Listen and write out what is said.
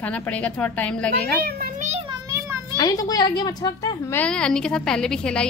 खाना पड़ेगा, थोड़ा टाइम लगेगा। Mummy, mummy, mummy. अन्नी तुमको ये गेम अच्छा लगता है? मैंने अन्नी के साथ पहले भी खेला।